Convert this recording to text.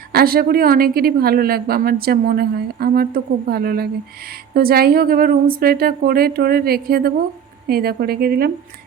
আশা করি অনেকেরই ভালো লাগবে, আমার যা মনে হয়, আমার তো খুব ভালো লাগে। তো যাই হোক, এবার রুম স্প্রেটা করে টোরে রেখে দেবো। এই দেখো রেখে দিলাম।